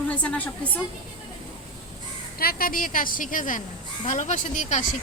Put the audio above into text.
হয়েছে না সবকিছু? টাকা দিয়ে কাজ শিখা যায় না, ভালোবাসা দিয়ে কাজ।